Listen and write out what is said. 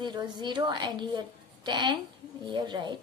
0 0 and here 10, here write.